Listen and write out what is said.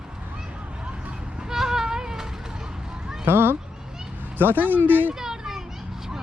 Tamam. Zaten indi. Bir de oradan.